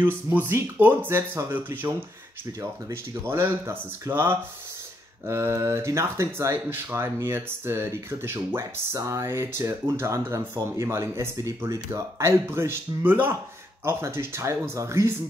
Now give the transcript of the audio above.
Musik und Selbstverwirklichung spielt ja auch eine wichtige Rolle, das ist klar. Die Nachdenkseiten schreiben jetzt die kritische Website, unter anderem vom ehemaligen SPD-Politiker Albrecht Müller, auch natürlich Teil unserer riesen